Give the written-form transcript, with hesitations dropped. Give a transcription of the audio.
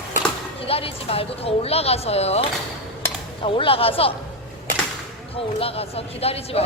기다리지 말고 더 올라가서요. 자, 올라가서 더 올라가서 기다리지 말고.